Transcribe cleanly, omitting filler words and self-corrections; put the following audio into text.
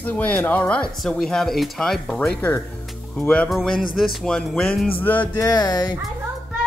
The win. All right, so we have a tiebreaker. Whoever wins this one wins the day. I hope.